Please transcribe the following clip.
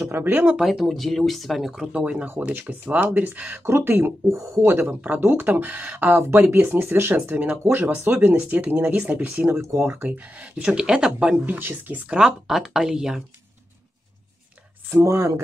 Проблема, поэтому делюсь с вами крутой находочкой с Wildberries, крутым уходовым продуктом в борьбе с несовершенствами на коже, в особенности этой ненавистной апельсиновой коркой. Девчонки, это бомбический скраб от Алия. С манго.